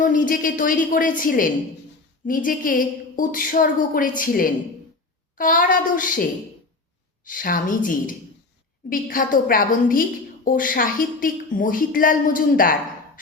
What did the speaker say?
নিজেকে তৈরি করেছিলেন, নিজেকে উৎসর্গ করেছিলেন। কার আদর্শে? স্বামীজির। বিখ্যাত প্রাবন্ধিক ও সাহিত্যিক মোহিতলাল মজুমদার।